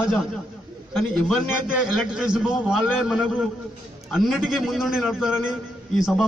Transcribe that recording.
సహజం. కానీ ఎవరిని అయితే ఎలక్ట్ చేసినామో వాళ్ళే మనకు అన్నిటికీ ముందుండి నడుపుతారని ఈ సభ.